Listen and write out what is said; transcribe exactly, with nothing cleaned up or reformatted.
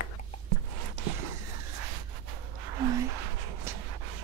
Right.